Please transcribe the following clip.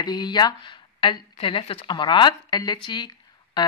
هذه هي الثلاثة أمراض التي.